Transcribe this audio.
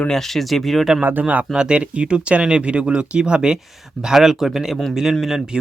নিয়ে আসছি, যে ভিডিওটার মাধ্যমে আপনাদের ইউটিউব চ্যানেলের ভিডিওগুলো কিভাবে ভাইরাল করবেন এবং million million view.